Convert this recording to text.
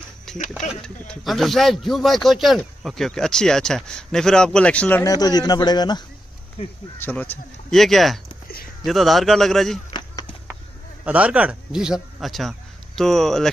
ठीक है, ठीक है, ठीक है, ठीक है। Understand you my question? Okay, okay, अच्छी है, अच्छा है। नहीं, फिर आपको इलेक्शन लड़ना है तो जीतना पड़ेगा ना। चलो अच्छा, ये क्या है? ये तो आधार कार्ड लग रहा है जी। आधार कार्ड? जी सर। अच्छा, तो।